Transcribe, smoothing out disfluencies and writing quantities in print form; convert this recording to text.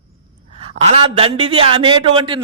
అలా దండిది అనేటువంటి.